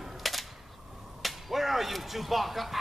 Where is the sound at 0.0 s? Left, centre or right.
Centre.